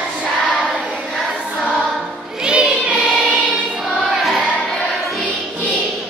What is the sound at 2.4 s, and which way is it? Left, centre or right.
Choir, centre.